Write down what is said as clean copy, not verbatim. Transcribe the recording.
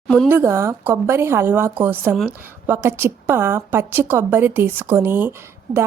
ముందుగా కొబ్బరి హల్వా కోసం ఒక చిప్ప పచ్చి కొబ్బరి తీసుకొని.